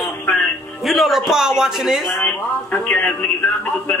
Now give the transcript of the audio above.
You know Lil Paul watching this.